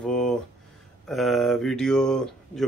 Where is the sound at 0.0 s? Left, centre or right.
Centre.